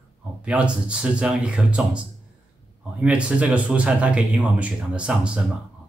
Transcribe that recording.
哦，不要只吃这样一颗粽子，哦，因为吃这个蔬菜它可以延缓我们血糖的上升嘛。